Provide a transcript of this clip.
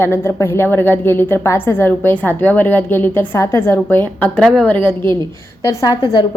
त्यानंतर पहिल्या वर्गात गेली तर 5,000 रुपये, सातव्या वर्गात गेली तर 7,000 रुपये, 11व्या वर्गात गेली तर 7,000 रुपये.